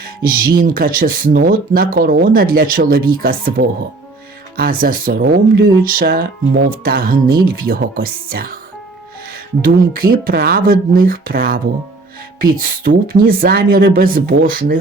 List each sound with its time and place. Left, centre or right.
0.2 s speech: right
4.5 s speech: right
9.6 s speech: right